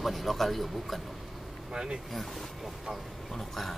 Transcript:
Apa nih, lokal juga bukan dong? Mana nih? Ya. Lokal. Oh, lokal.